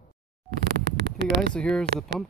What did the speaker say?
Okay guys, so here's the pump.